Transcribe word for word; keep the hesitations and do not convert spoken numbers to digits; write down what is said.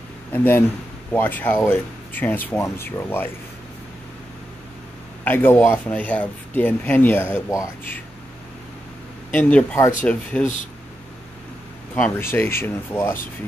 And then watch how it transforms your life. I go off and I have Dan Pena I watch. And there are parts of his conversation and philosophy.